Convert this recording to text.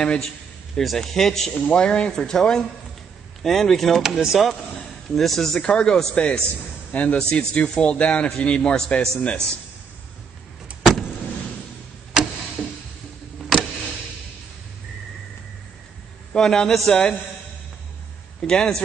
Damage. There's a hitch and wiring for towing, and we can open this up, and this is the cargo space. And those seats do fold down if you need more space than this. Going down this side, again, it's